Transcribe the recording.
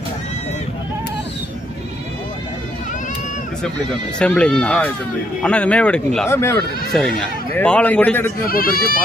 செம்பிளிங்கண்ணா. அண்ணா இது மேவு எடுக்குங்களா? மேவு எடுக்குங்க. சரிங்க. பாலங்குடி. எடுக்குங்க பொறுத்த வரைக்கும்.